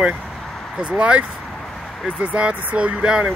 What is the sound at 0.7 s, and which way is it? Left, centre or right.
Speech, right.